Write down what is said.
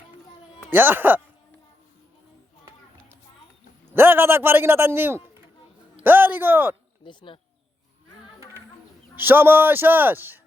ইয়া। দেখা যাক পারে কিনা তানজিম। Very good. সময় শেষ।